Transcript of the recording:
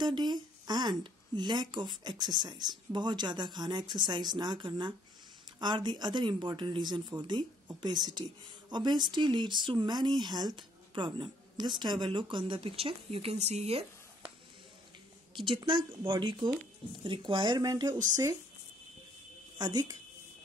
The day and lack of exercise, बहुत ज़्यादा खाना, exercise ना करना are the other important reason for the obesity. Obesity leads to many health problem. Just have a look on the picture, you can see here कि जितना body को requirement है उससे अधिक।